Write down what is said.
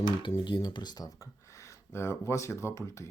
Мультимедійна приставка. У вас є два пульти.